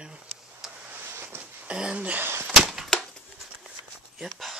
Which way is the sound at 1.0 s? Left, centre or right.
Right.